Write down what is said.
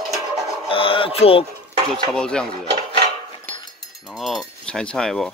做就差不多这样子了。然后菜菜不？